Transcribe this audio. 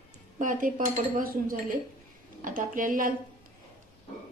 ते पापड भाजून झाले. आता आपल्याला लाल.